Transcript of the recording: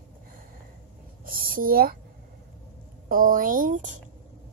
See orange.